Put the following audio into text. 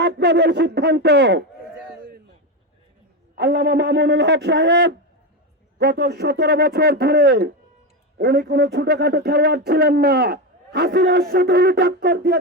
আপনাদের সিদ্ধান্ত। আল্লামা মামুনুল হক সাহেব গত 17 বছর ধরে উনি কোনো ছোটখাটো খেলোয়াড় ছিলেন না। হাসিনার সাথে উনি টক্কর দিয়ে।